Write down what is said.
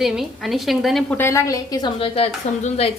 मी. आणि शेंगदाणे फुटायला लागले की समजून जायचं.